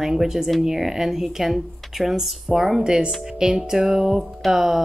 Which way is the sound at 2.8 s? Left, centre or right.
Right.